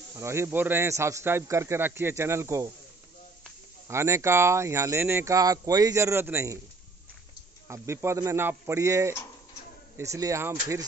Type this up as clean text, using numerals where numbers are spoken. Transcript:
और वही बोल रहे हैं, सब्सक्राइब करके रखिए चैनल को। आने का यहाँ लेने का कोई ज़रूरत नहीं, अब विपद में ना पड़िए, इसलिए हम फिर।